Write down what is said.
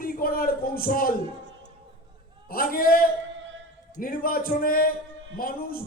করার কৌশল। আগে নির্বাচনে মানুষ।